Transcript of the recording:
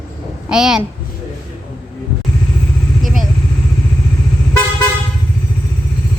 Ayan. Gimel.